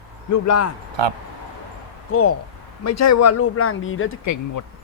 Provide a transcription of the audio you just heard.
รูปร่าง ครับ ก็ไม่ใช่ว่ารูปร่างดีแล้วจะเก่งหมด